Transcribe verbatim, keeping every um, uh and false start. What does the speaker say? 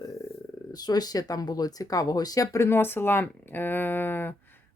Що ще там було цікавого? Ще приносила. Е-